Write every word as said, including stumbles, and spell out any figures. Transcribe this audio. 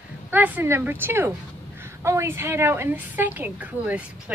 Lesson number two, always hide out in the second coolest place.